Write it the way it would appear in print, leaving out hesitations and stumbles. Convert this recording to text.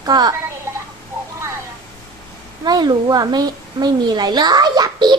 ก็ ไม่รู้อ่ะ ไม่มีอะไรเลย อย่าปิด